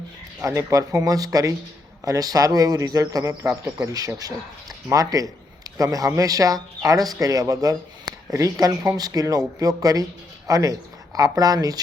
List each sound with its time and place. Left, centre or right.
0.4 s speech: right